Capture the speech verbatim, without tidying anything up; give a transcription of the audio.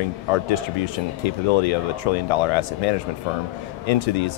Our distribution capability of a trillion dollar asset management firm into these.